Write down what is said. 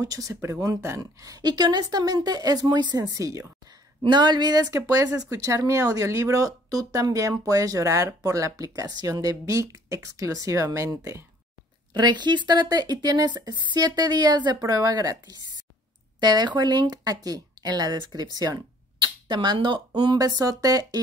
Muchos se preguntan y que honestamente es muy sencillo. No olvides que puedes escuchar mi audiolibro Tú también puedes llorar por la aplicación de Beek exclusivamente. Regístrate y tienes 7 días de prueba gratis. Te dejo el link aquí en la descripción. Te mando un besote y